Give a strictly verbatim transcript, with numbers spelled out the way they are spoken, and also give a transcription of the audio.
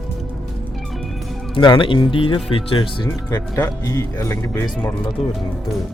ഇതാണ് interior features in Creta E അല്ലെങ്കിൽ base മോഡലിനകത്ത് വരുന്നത്.